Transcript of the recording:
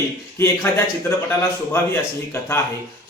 की एखाद्या चित्रपटाला शोभावी अशी ही कथा आहे.